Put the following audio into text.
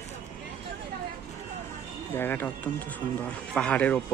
জায়গাটা অত্যন্ত সুন্দর, পাহাড়ের ওপর।